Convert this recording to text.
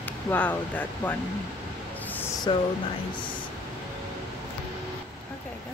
Wow, that one so nice. Okay.